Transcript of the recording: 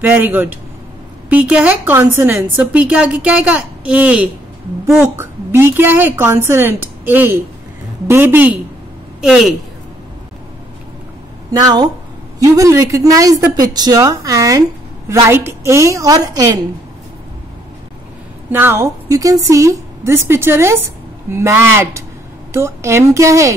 Very good. P क्या है? Consonant. सो P के आगे क्या आएगा? A. Book. B क्या है? Consonant. A. Baby. A. Now you will recognize the picture and write A or N. Now you can see this picture is mat. तो M क्या है?